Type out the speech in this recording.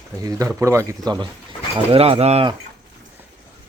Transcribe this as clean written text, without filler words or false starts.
ही धडपड बाकी किती चालू आहे. अगं राधा.